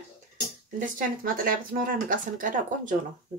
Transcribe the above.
እንደዚህ አይነት ማጥለያ ብትኖረን እቃ ስንቀዳ ቆንጆ ነው።